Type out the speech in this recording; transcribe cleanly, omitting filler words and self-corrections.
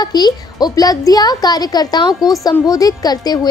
की उपलब्धियां कार्यकर्ताओं को संबोधित करते हुए।